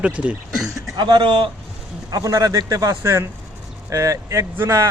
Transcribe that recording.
2 3। আবারও আপনারা দেখতে পাচ্ছেন একজনা।